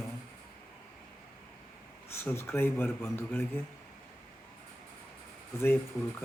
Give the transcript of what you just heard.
Subscriber ಬಂಧುಗಳಿಗೆ ಹೃದಯಪೂರ್ವಕ.